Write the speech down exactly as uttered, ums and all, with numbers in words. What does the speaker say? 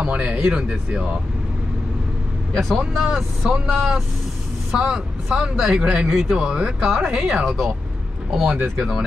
もね、いるんですよ。いや、そんな、そんな、さん、さんだいぐらい抜いても変わらへんやろと思うんですけどもね。